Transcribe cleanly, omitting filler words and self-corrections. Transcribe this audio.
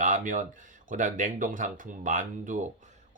라면, 그다음 냉동상품, 만두,